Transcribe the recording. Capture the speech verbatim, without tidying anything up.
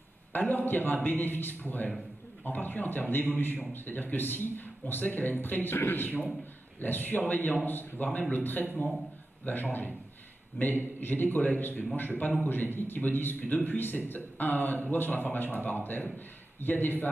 Alors qu'il y aura un bénéfice pour elle, en particulier en termes d'évolution, c'est-à-dire que si on sait qu'elle a une prédisposition, la surveillance, voire même le traitement, va changer. Mais j'ai des collègues, parce que moi je ne fais pas d'oncogénétique, qui me disent que depuis cette un, loi sur l'information à la parentèle, il y a des femmes